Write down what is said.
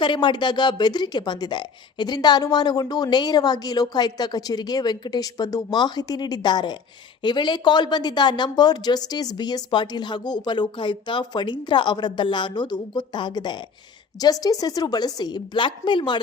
ಕರೆ ಮಾಡಿದಾಗ ಬೆದರಿಕೆ ಬಂದಿದೆ. ಇದರಿಂದ ಅನುಮಾನಗೊಂಡು ನೇರವಾಗಿ ಲೋಕಾಯುಕ್ತ ಕಚೇರಿಗೆ ವೆಂಕಟೇಶ್ ಬಂದು ಮಾಹಿತಿ ನೀಡಿದ್ದಾರೆ. ಈ ವೇಳೆ ಕಾಲ್ ಬಂದಿದ್ದ number justice BS Patil ಹಾಗೂ ಉಪಲೋಕಾಯುಕ್ತ ಫಣೀಂದ್ರ ಅವರದ್ದಲ್ಲ ಅನ್ನೋದು ಗೊತ್ತಾಗಿದೆ. ಜಸ್ಟಿಸ್ ಹೆಸರು ಬಳಸಿ ಬ್ಲಾಕ್ ಮೇಲ್.